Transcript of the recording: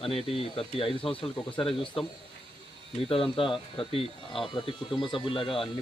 అనేటి ప్రతి 5 సంవత్సరాలకు ఒకసారి చూస్తాం. మిగతాదంతా ప్రతి కుటుంబ సభ్యులాగా అన్ని.